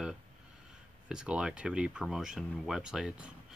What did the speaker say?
Physical activity promotion websites.